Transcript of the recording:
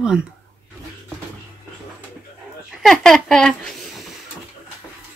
Вон.